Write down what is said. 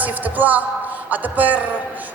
Тепла. А тепер.